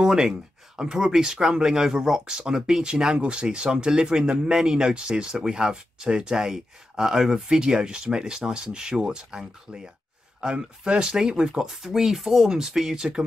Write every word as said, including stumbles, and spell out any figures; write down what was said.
Morning. I'm probably scrambling over rocks on a beach in Anglesey, so I'm delivering the many notices that we have today uh, over video just to make this nice and short and clear. Um, firstly, we've got three forms for you to complete.